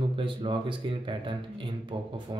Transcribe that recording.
Hope guys lock screen pattern in Pocophone.